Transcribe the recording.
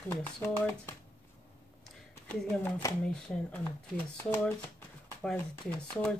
Three of Swords. Please get more information on the Three of Swords. Why is the Three of Swords?